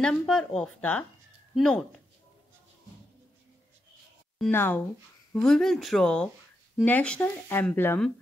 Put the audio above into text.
Number of the note. Now we will draw national emblem.